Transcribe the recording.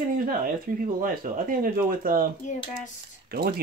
Gonna use now? I have 3 people alive still. I think I'm gonna go with Unicrest. Go with.